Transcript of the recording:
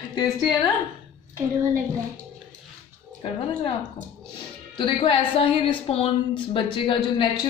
Tasty है ना? कड़वा लग रहा है। कड़वा लग रहा है आपको? तो देखो ऐसा ही रिस्पॉन्स बच्चे का जो नेचुरल।